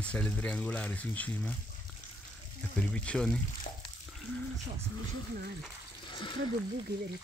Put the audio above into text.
Stelle triangolari su in cima? È per i piccioni? Non lo so, sono i giornali. Sono proprio buchi veri.